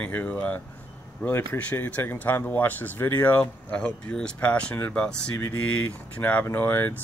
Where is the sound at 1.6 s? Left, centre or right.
Centre.